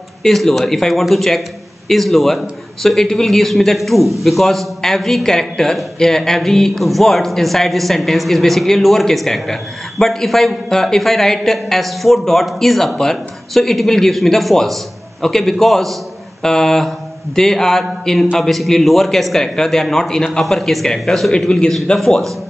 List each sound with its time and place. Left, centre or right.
0.2 s a man's voice: centre
21.9 s a man's voice: centre